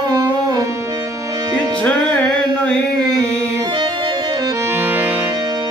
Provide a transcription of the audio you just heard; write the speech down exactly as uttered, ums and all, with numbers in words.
ઈચ્છે નહીં.